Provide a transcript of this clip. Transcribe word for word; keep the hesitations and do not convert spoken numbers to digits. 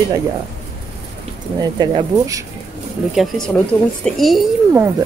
Là, il y a... On est allé à Bourges. Le café sur l'autoroute, c'était immonde.